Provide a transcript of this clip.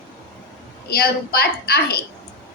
या रूपात आहे.